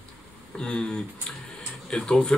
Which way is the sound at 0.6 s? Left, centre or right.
Centre.